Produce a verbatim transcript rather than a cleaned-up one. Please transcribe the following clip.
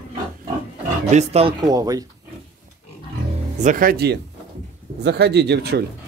Бестолковый. Заходи. Заходи, девчуль.